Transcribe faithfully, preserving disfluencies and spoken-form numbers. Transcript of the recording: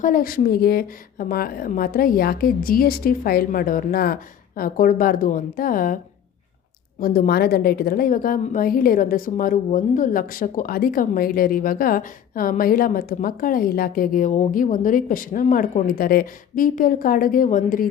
ಗೃಹಲಕ್ಷ್ಮಿಗೆ ಮಾತ್ರ ಯಾಕೆ G S T file ಮಾಡೋರನ್ನ ಕೊಡಬಾರ್ದು ಅಂತ ಒಂದು ಮಾನದಂಡ ಇಟ್ಟಿದ್ದಾರಲ್ಲ. ಇವಾಗ ಮಹಿಳೆಯರು ಅಂದರೆ ಸುಮಾರು ಒಂದು ಲಕ್ಷಕ್ಕೂ ಅಧಿಕ ಮಹಿಳೆಯರು ಇವಾಗ ಮಹಿಳಾ ಮತ್ತು ಮಕ್ಕಳ ಇಲಾಖೆಗೆ ಹೋಗಿ ಒಂದು ರಿಕ್ವೆಸ್ಟನ್ನು ಮಾಡ್ಕೊಂಡಿದ್ದಾರೆ. B P L ಕಾರ್ಡ್ಗೆ ಒಂದು ರೀತಿ.